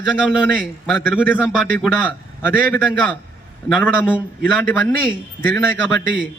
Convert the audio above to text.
రాజ్యాంగంలోనే మన తెలుగుదేశం పార్టీ కూడా అదే విధంగా నడవడము ఇలాంటివన్నీ జరిగినాయి. కాబట్టి.